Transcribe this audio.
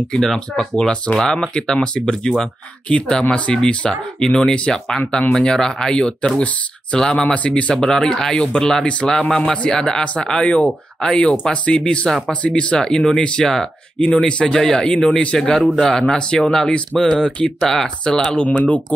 Mungkin dalam sepak bola, selama kita masih berjuang, kita masih bisa. Indonesia pantang menyerah, ayo terus. Selama masih bisa berlari, ayo berlari. Selama masih ada asa, ayo, ayo, pasti bisa, pasti bisa. Indonesia, Indonesia Jaya, Indonesia Garuda, nasionalisme kita selalu mendukung.